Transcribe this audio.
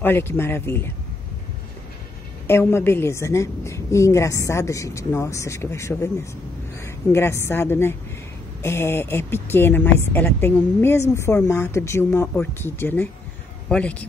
Olha que maravilha. É uma beleza, né? E engraçado, gente. Nossa, acho que vai chover mesmo. Engraçado, né? É pequena, mas ela tem o mesmo formato de uma orquídea, né? Olha que